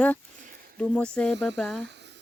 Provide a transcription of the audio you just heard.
ดูโมเสบาบรา